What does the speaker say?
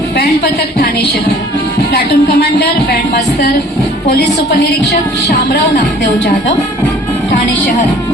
Band पथक, ठाणे शहर. Platoon commander, band master, police उपनिरीक्षक शामराव नामदेव जाधव, ठाणे शहर.